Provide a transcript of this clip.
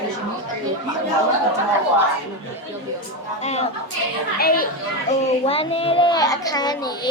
အဲအဲ့ဟိုဝမ်းနေတဲ့အခန်းနေ။